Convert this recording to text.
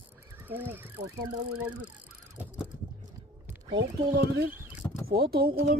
Oo, aslan balığı olabilir. Tavuk da olabilir. Fuat tavuk olabilir.